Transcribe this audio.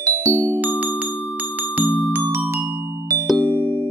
(no speech)